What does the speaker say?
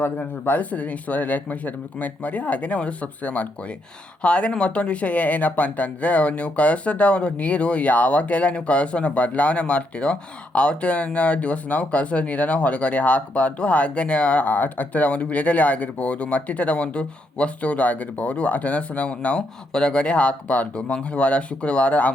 ನಾನು ಭಾವಿಸಿದ್ರೆ ಇಷ್ಟವಾದ ಲೈಕ್ ಮಾಡಿ, ಶೇರ್ ಮಾಡಿ, ಕಮೆಂಟ್ ಮಾಡಿ, ಹಾಗೆಯೇ ಒಂದು ಸಬ್ಸ್ಕ್ರೈಬ್ ಮಾಡ್ಕೊಳ್ಳಿ. ಹಾಗೆಯೇ ಮತ್ತೊಂದು ವಿಷಯ ಏನಪ್ಪ ಅಂತಂದರೆ, ನೀವು ಕಳಸದ ಒಂದು ನೀರು ಯಾವಾಗೆಲ್ಲ ನೀವು ಕಳಸವನ್ನು ಬದಲಾವಣೆ ಮಾಡ್ತೀರೋ ಆವತ್ತಿನ ದಿವಸ ನಾವು ಕಳಸದ ನೀರನ್ನು ಹೊರಗಡೆ ಹಾಕಬಾರ್ದು. ಹಾಗೆಯೇ ಆ ಥರ ಒಂದು ವೀಳ್ಯದೆಲೆ ಆಗಿರ್ಬೋದು, ಮತ್ತಿತರ ಒಂದು ವಸ್ತುಗಳಾಗಿರ್ಬೋದು, ಅದನ್ನು ಸಹ ನಾವು ಹೊರಗಡೆ ಹಾಕಬಾರ್ದು. ಮಂಗಳವಾರ, ಶುಕ್ರವಾರ.